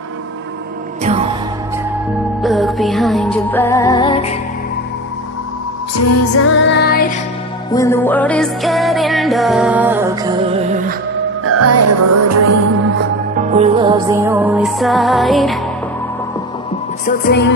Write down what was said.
Don't look behind your back. Chase the light when the world is getting darker. I have a dream where love's the only side. So take